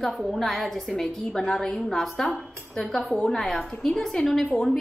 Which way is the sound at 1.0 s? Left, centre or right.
Centre.